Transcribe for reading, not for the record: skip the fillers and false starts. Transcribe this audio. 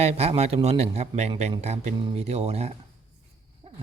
ได้พระมาจำนวนหนึ่งครับ แบ่งทำเป็นวิดีโอนะฮะ